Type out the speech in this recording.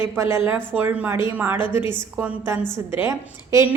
ಟೈಪಲ್ಲೆಲ್ಲ fold ಮಾಡಿ ಮಾಡೋದು risk ಅಂತ ಅನಿಸಿದ್ರೆ ಎಣ್ಣೆ.